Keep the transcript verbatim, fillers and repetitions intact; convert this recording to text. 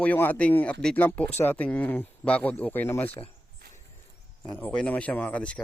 Po yung ating update lang po sa ating bakod, okay naman siya. Okay naman siya mga kadiskarte.